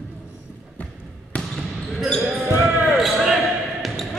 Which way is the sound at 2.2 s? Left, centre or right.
Centre.